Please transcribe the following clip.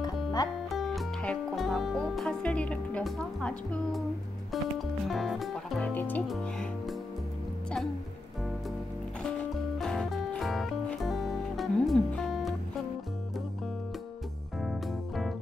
맛, 달콤하고 파슬리를 뿌려서 아주 뭐라고 해야 되지? 짠!